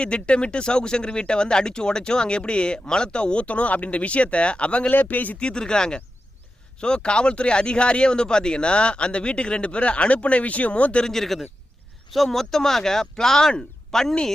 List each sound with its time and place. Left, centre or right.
0.0 s speech: left
4.9 s speech: left
5.4 s speech: centre
11.0 s speech: centre